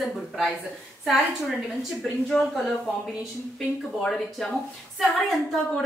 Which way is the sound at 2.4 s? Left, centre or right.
Centre.